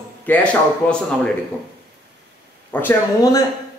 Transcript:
Cash ഔട്ട്ഫ്ലോസും നമ്മൾ എടുക്കും. പക്ഷേ മൂന്ന്